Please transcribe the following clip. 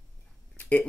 It